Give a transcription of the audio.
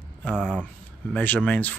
Measurements.